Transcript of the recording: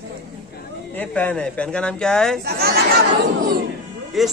ये फैन है, फैन का नाम क्या है? ये।